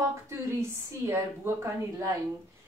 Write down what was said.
Faktoriseer bo kan die lyn.